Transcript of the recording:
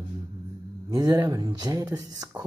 Nizere Meningitis.